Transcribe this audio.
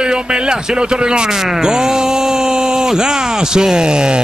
Leo Melazzi, el autor de gol. ¡Golazo!